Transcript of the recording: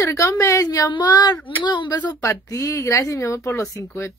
Gómez, mi amor. Un beso para ti. Gracias, mi amor, por los 50.